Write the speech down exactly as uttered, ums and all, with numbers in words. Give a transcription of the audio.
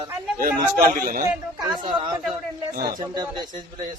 ఏ మున్సిపాలిటీలోనా? కాలు మొక్కుతుంటే కూడా ఏం లేదు సార్. హెచ్ఎండబ్ల్యూఎస్ఎస్బిలో.